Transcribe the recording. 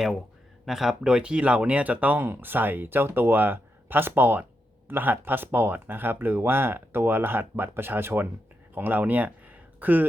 ลนะครับ โดยที่เราเนี่ยจะต้องใส่เจ้าตัวพาสปอร์ตรหัสพาสปอร์ตนะครับ หรือว่าตัวรหัสบัตรประชาชนของเราเนี่ย คือ